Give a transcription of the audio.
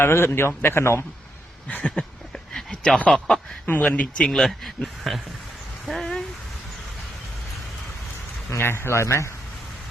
รื่นโยมได้ขนม จอเหมือนจริง ๆ เลย ไงอร่อยไหม?